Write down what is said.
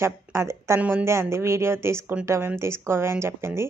అదే తను ముందే అంది, వీడియో తీసుకుంటావేం తీసుకోవే అని చెప్పింది.